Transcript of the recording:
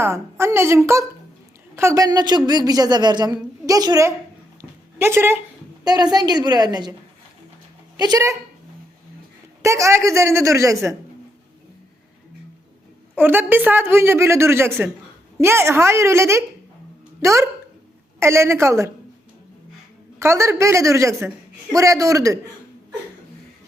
Anneciğim kalk. Kalk, ben ona çok büyük bir ceza vereceğim. Geç oraya. Geç oraya. Devran sen gel buraya anneciğim. Geç oraya. Tek ayak üzerinde duracaksın. Orada bir saat boyunca böyle duracaksın. Niye? Hayır, öyle değil. Dur. Ellerini kaldır. Kaldır, böyle duracaksın. Buraya doğru dön.